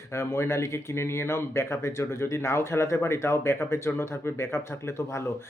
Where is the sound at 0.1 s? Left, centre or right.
Left.